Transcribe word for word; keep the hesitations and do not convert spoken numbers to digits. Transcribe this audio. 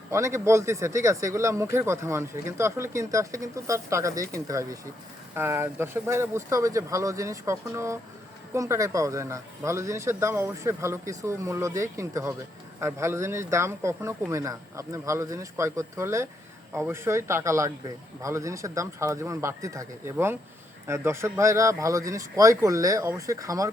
অনেকে বলতেছে, ঠিক আছে, এগুলা মুখের কথা মানুষের, কিন্তু আসলে কিনতে আসলে কিন্তু তার টাকা দিয়ে কিনতে হয় বেশি। আর দর্শক ভাইরা বুঝতে হবে যে ভালো জিনিস কখনো কম টাকায় পাওয়া যায় না। ভালো জিনিসের দাম অবশ্যই ভালো কিছু মূল্য দিয়ে কিনতে হবে। আর ভালো জিনিস দাম কখনো কমে না। আপনি ভালো জিনিস ক্রয় করতে হলে অবশ্যই টাকা লাগবে। ভালো জিনিসের দাম সারা জীবন বাড়তি থাকে। এবং দর্শক ভাইরা ভালো জিনিস ক্রয় করলে অবশ্যই খামার।